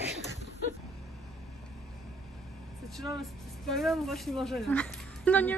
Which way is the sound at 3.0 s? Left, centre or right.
Centre.